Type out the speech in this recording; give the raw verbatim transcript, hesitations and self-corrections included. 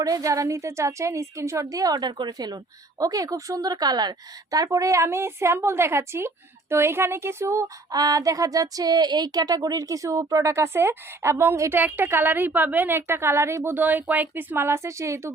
করে যারা নিতে চাচ্ছেন স্ক্রিনশট দিয়ে অর্ডার করে ফেলুন। ওকে, খুব সুন্দর কালার। তারপরে আমি স্যাম্পল দেখাচ্ছি। তো এখানে কিছু দেখা যাচ্ছে এই ক্যাটাগরির কিছু প্রোডাক্ট আছে এবং এটা একটা কালারই পাবেন, একটা কালারই বোধহয় কয়েক পিস মাল আছে, সেহেতু।